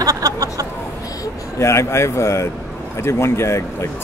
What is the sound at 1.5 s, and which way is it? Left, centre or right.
Speech, left.